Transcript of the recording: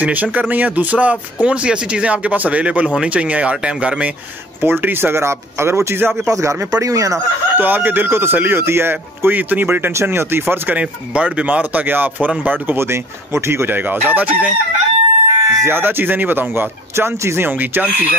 Vaccination करनी है। दूसरा, कौन सी ऐसी चीज़ें आपके पास अवेलेबल होनी चाहिए हर टाइम घर में पोल्ट्री से, अगर वो चीज़ें आपके पास घर में पड़ी हुई हैं ना तो आपके दिल को तसल्ली होती है, कोई इतनी बड़ी टेंशन नहीं होती। फ़र्ज़ करें बर्ड बीमार होता गया, आप फ़ौरन बर्ड को वो दें, वो ठीक हो जाएगा। ज़्यादा चीज़ें नहीं बताऊंगा, चंद चीज़ें होंगी, चंद चीज़ें।